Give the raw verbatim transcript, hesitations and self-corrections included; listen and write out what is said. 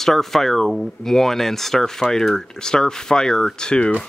Starfire one and Starfighter, Starfire two.